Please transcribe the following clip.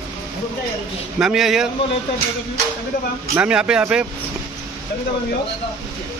Ma'am ये here. Ma'am यहाँ पे, यहाँ पे।